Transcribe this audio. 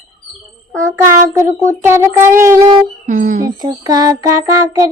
ആ കാക്കരു കുട്ടിയുടെ കരയുന്നു. കാക്ക കാക്ക.